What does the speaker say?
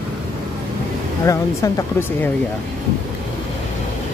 Around Santa Cruz area.